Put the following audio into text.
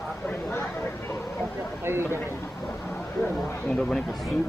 उनीहरू पनि।